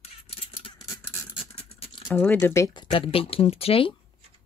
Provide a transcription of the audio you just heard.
A little bit that baking tray.